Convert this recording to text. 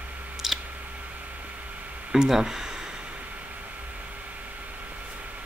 Да.